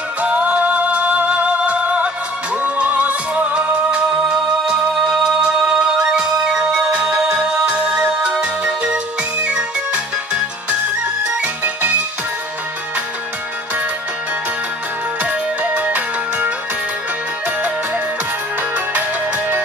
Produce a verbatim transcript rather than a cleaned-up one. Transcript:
Ca mùa xuân.